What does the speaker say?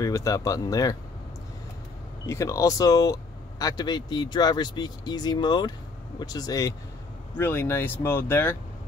With that button there. You can also activate the Driver Speakeasy mode, which is a really nice mode there.